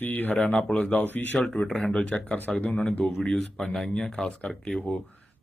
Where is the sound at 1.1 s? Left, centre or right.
Left.